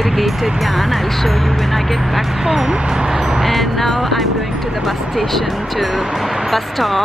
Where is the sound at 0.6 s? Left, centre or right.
Centre.